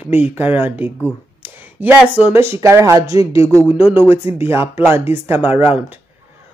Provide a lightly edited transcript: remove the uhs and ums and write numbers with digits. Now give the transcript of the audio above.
Make you carry am dey go. Yes o, make she carry her drink dey go. We no know wetin be her plan this time around.